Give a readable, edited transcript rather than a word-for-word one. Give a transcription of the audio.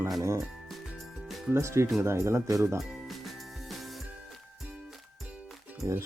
நான் ஃபுல்லாக ஸ்ட்ரீட்டுங்க தான், இதெல்லாம் தெரு தான். இது.